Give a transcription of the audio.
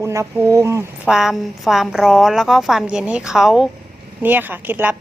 อุณหภูมิความร้อนแล้วก็ความเย็นให้เขาเนี่ยค่ะเคล็ดลับ